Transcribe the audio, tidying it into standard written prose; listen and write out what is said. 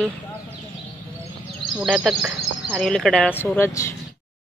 उड़ै तक। अर यो लिकड़ा सूरज।